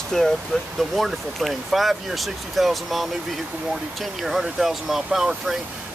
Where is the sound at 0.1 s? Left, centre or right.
Centre.